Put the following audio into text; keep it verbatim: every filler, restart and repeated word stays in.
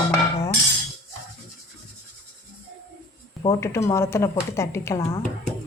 மிளகா போட்டுட்டு முறத்தில் போட்டு தட்டிக்கலாம்.